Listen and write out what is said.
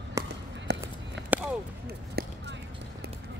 Oh, shit.